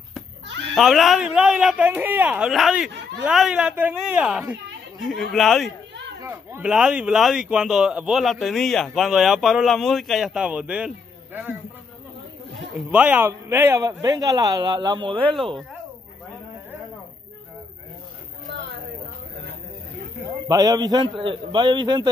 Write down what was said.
A Vladi, Vladi la tenía. Vladi, Vladi la tenía. Vladi, Vladi, Vladi, cuando vos la tenías, cuando ya paró la música ya estaba de él. Vaya, vaya, venga la modelo. Vaya Vicente, vaya Vicente.